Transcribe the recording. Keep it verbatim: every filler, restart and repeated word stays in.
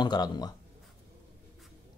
On करा दूंगा।